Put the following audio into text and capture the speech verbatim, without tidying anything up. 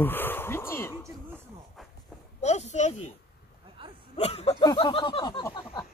윈치! 윈치는 뭐 있어? 알아서 써야지. 아니, 알았어.